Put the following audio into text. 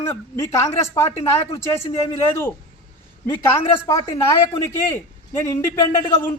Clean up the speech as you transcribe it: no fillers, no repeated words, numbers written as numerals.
మీ Congress party నాయకులు చేసింది ఏమీ లేదు. మీ కాంగ్రెస్ పార్టీ నాయకునికి నేను ఇండిపెండెంట్గా.